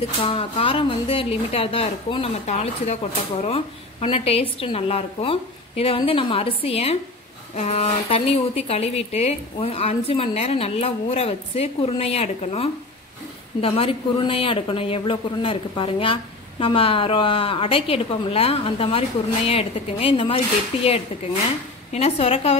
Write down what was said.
காரம் வந்து லிமிட்டாக தான் இருக்கும். நம்ம தாளித்து தான் கொட்ட போகிறோம். ஆனால் டேஸ்ட்டு நல்லாயிருக்கும். இதை வந்து நம்ம அரிசியை தண்ணி ஊற்றி கழுவிட்டு 5 மணி நேரம் நல்லா ஊற வச்சு குருணையாக எடுக்கணும். இந்த மாதிரி குருணையாக எடுக்கணும். எவ்வளோ குருணை இருக்குது பாருங்கள். நம்ம அடைக்கி எடுப்போம்ல, அந்த மாதிரி குருணையாக எடுத்துக்கோங்க. இந்த மாதிரி கெட்டியாக எடுத்துக்கோங்க. ஏன்னா சொரக்காவை